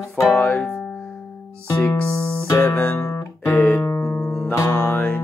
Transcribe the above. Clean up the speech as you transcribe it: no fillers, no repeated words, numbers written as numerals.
5 6 7 8 9.